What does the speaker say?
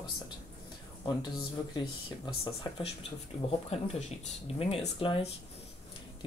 Kostet. Und das ist wirklich, was das Hackfleisch betrifft, überhaupt kein Unterschied. Die Menge ist gleich, die